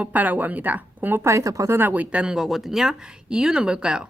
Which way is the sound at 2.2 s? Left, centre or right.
Centre.